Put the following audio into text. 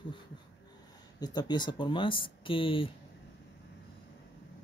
Esta pieza, por más que